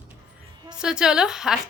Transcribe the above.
So চলো, আজকে।